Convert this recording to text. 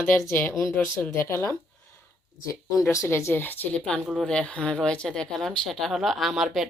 আমাদের যে উইন্ডোসিল দেখালাম, যে উইন্ডোসিলে যে চিলি প্লান্টগুলো রয়েছে দেখালাম, সেটা হলো আমার বেড।